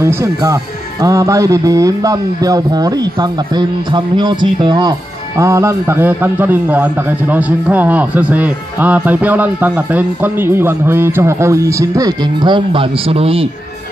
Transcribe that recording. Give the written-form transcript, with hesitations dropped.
圣驾啊，来莅临咱寮埔里东岳殿参香指导吼。啊，咱大家工作人员，大家一路辛苦吼，谢谢。啊，代表咱东岳殿管理委员会祝福各位身体健康，万事如意。